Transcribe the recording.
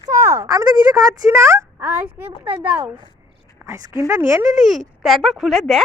আমি তো কিছু খাচ্ছি না। আইসক্রিমটা দাও। আইসক্রিমটা নিয়ে নিলি তো, একবার খুলে দেখ।